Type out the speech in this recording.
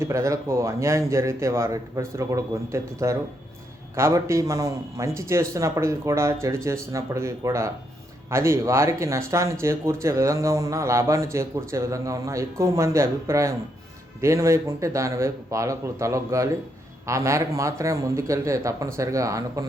ప్రజలకు అన్యాయం జరిగితే వారు ఎట్టి పరిస్థితుల్లో కూడా గొంతెత్తుతారు. కాబట్టి మనం మంచి చేస్తున్నప్పటికీ కూడా, చెడు చేస్తున్నప్పటికీ కూడా అది వారికి నష్టాన్ని చేకూర్చే విధంగా ఉన్నా, లాభాన్ని చేకూర్చే విధంగా ఉన్నా ఎక్కువ మంది అభిప్రాయం దేని వైపు ఉంటే దాని వైపు పాలకులు తలొగ్గాలి. ఆ మేరకు మాత్రమే ముందుకెళ్తే తప్పనిసరిగా అనుకున్న.